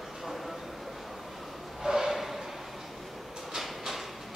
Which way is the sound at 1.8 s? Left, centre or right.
Centre.